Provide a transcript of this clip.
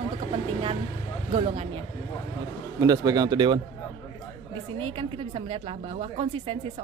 Untuk kepentingan golongannya. Bunda sebagai anggota dewan. Di sini kan kita bisa melihatlah bahwa konsistensi.